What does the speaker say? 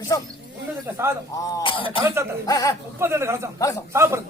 விஷம். உண்ணுகிட்ட சாதம். அந்த கலசத்தை 32 கலசம் கலசம். சாப்பிடுறது.